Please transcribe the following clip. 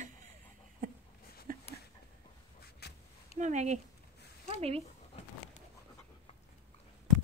Come on, Maggie. Come on, baby.